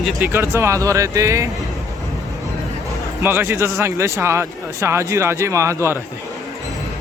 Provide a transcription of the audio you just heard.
म्हणजे तिकडचं महाद्वार आहे ते मगाशी जसं सांगितलं, शहाजी राजे महाद्वार आहे ते.